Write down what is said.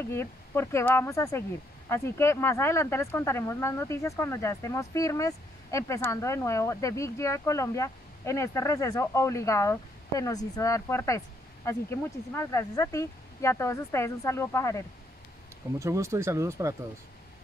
Seguir porque vamos a seguir. Así que más adelante les contaremos más noticias cuando ya estemos firmes, empezando de nuevo The Big Year Colombia en este receso obligado que nos hizo dar fuerteza. Así que muchísimas gracias a ti y a todos ustedes un saludo pajarero. Con mucho gusto y saludos para todos.